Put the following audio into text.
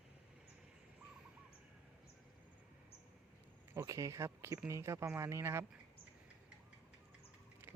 โอเคครับ คลิปนี้ก็ประมาณนี้นะครับ